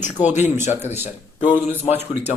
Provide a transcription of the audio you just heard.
Çünkü o değilmiş arkadaşlar. Gördüğünüz maç kulüpten.